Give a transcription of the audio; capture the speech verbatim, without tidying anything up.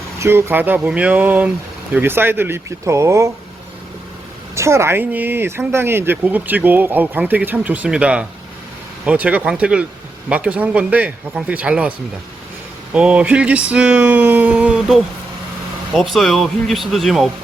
쭉 가다 보면 여기 사이드 리피터, 차 라인이 상당히 이제 고급지고 어우, 광택이 참 좋습니다. 어, 제가 광택을 맡겨서 한 건데 아, 광택이 잘 나왔습니다. 어, 휠기스도 없어요. 휠기스도 지금 없,